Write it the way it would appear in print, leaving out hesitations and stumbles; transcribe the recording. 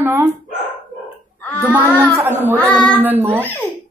No? Dumaan lang sa ano mo, lalamunan mo.